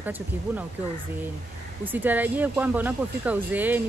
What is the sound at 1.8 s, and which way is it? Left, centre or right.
Speech, centre.